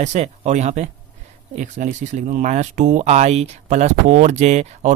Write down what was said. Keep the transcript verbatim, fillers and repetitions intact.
ऐसे और यहाँ पे एक सेकंड इसी से लिख दूँ minus two i plus four j और।